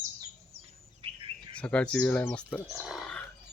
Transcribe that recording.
सकाळची वेळ आहे मस्त.